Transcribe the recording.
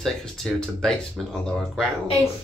Take us to basement or lower ground?